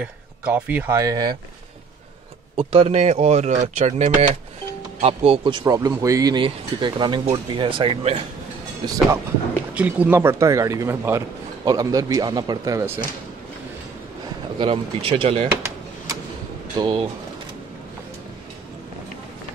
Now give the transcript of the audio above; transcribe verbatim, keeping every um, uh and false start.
काफ़ी हाई है। उतरने और चढ़ने में आपको कुछ प्रॉब्लम होएगी नहीं, क्योंकि एक रनिंग बोर्ड भी है साइड में, जिससे आप एक्चुअली कूदना पड़ता है गाड़ी में बाहर और अंदर भी आना पड़ता है। वैसे अगर हम पीछे चलें तो।